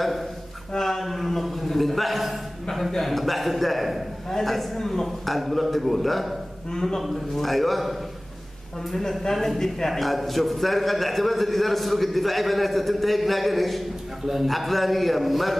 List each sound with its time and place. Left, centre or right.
0.7 s a man's voice: centre
6.7 s a man's voice: centre
7.0 s a man's voice: centre
9.6 s a man's voice: centre